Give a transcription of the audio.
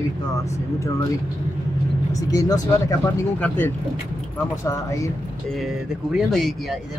Visto hace mucho, no lo vi. Así que no se van a escapar ningún cartel. Vamos a ir descubriendo y.